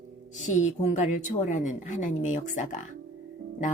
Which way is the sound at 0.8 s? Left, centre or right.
Left.